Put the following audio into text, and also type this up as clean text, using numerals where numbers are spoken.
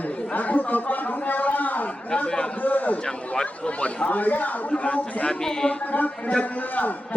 คู่ต่อกรของแนวล่าง อำเภอเมืองจังหวัดอุบลราชธานี นะครับจากเมือง